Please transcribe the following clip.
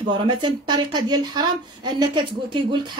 مثلا الطريقة ديال الحرام انك كيقول لك.